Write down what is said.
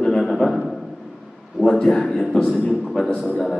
Dengan apa? Wajah yang tersenyum kepada saudara.